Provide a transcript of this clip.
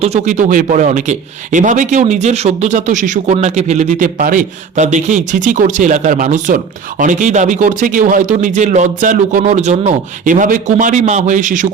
হতচকিত হয়ে পড়ে অনেকে। এভাবে কেউ নিজের সদ্যজাত শিশুকন্যাকে ফেলে দিতে পারে তা দেখেই ছিছি করছে এলাকার মানুষজন। অনেকেই দাবি করছে কেউ হয়তো নিজের লজ্জা লুকোনোর জন্য এভাবে কুমারী মা হয়ে শিশু।